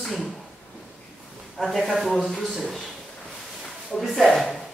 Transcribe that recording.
5 até 14 do 6. Observe.